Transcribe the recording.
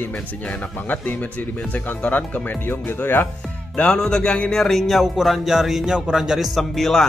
Dimensinya enak banget, dimensi-dimensi kantoran ke medium gitu ya. Dan untuk yang ini ringnya ukuran jarinya ukuran jari 9.